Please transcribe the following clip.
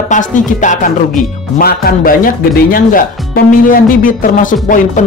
Pasti kita akan rugi. Makan banyak, gedenya enggak. Pemilihan bibit termasuk poin penting.